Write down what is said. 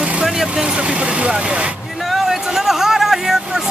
Plenty of things for people to do out here. You know, it's a little hot out here for